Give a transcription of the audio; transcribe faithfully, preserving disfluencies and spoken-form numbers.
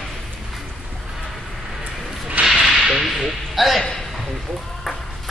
Allez.